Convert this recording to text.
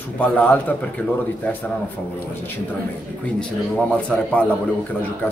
Su palla alta, perché loro di testa erano favolosi centralmente, quindi se dovevamo alzare palla volevo che la giocassero.